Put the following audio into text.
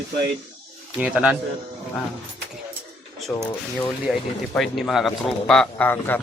Ini tanan. Ah, okay. So newly identified ni mga katropa.